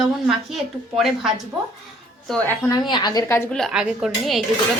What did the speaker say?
লবণ মাখিয়ে একটু পরে ভাজবো। তো এখন আমি আগের কাজগুলো আগে করে নিই। এই যে দুটো।